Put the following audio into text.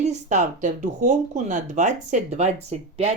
Ставте в духовку на 20-25.